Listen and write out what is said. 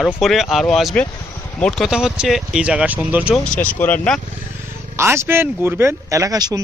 আরও পরে আরও আসবে। মোট কথা হচ্ছে এই জায়গার সৌন্দর্য শেষ করার না, আসবেন, ঘুরবেন, এলাকার।